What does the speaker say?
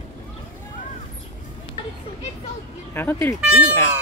How did it do that?